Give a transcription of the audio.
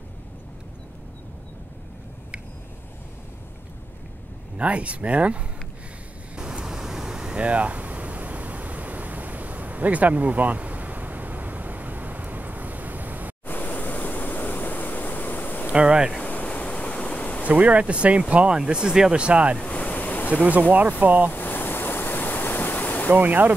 Nice, man. Yeah. I think it's time to move on. All right. So we are at the same pond. This is the other side. So there was a waterfall going out of